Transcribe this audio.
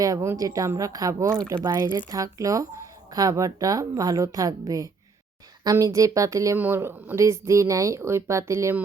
এবং যেটা আমরা খাবো ওটা বাইরে থাকলেও খাবারটা ভালো থাকবে। আমি যে পাতিলে মরিচ দিই নাই ওই পাতিলে।